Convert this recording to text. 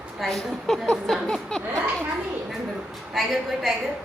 Tiger কোথায় আছে জানি? হ্যাঁ, টাইগার কই? টাইগার।